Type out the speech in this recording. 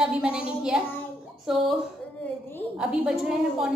अभी मैंने नहीं किया। सो अभी बज रहे हैं पौने।